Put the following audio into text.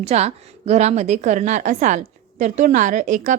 तुमच्या घरामध्ये करणार असाल तर तो नारळ एका.